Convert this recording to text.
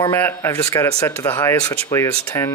Format, I've just got it set to the highest, which I believe is 10.